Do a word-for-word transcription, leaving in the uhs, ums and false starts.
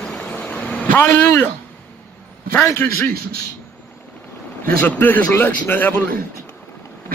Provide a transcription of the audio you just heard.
Hallelujah. Thank you, Jesus. He's the biggest legend that ever lived.